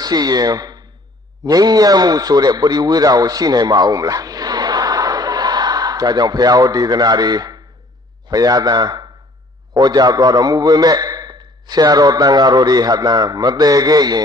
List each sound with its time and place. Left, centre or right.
0.0 s a man's voice: right